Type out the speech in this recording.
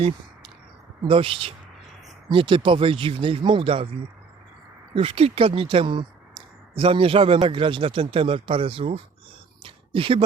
Dość nietypowej, dziwnej w Mołdawii. Już kilka dni temu zamierzałem nagrać na ten temat parę słów i chyba